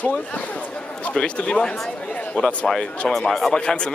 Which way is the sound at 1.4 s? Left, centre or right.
Left.